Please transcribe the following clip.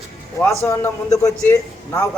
వాసు అన్న ముందుకొచ్చి నాకు.